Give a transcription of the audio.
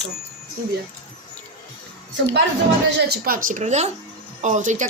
To. Lubię. Są bardzo ładne rzeczy, patrzcie, prawda? O, to i tak.